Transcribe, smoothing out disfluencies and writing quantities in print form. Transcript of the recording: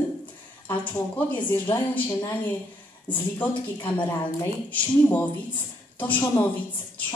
A członkowie zjeżdżają się na nie z Ligotki Kameralnej, Śmiłowic, Toszonowic,